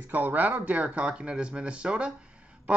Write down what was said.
Colorado. Derek Hockey is Minnesota.